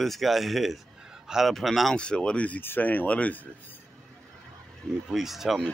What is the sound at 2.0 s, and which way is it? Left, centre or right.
Speech, centre.